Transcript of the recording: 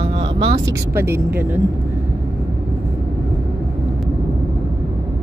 Mga 6 pa din, ganun.